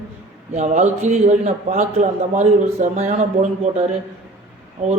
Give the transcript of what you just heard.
என் வாழ்க்கையில இது வரைக்கும் நான் பார்க்கல, அந்த மாதிரி ஒரு செம்மையான பவுலிங் போட்டார். அவர்.